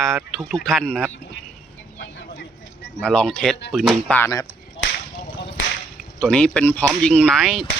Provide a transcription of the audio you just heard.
ทุกท่านนะครับ มาลอง test ปืนยิงปลานะครับ ตัวนี้เป็นพร้อมยิงไม้